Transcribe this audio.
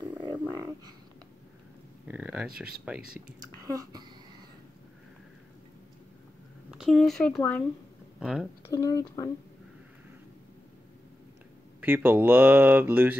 Your eyes are spicy. Can you just read one? What? Can you read one? People love Lucy.